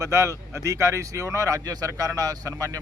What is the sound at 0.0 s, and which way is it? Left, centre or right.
Speech, right.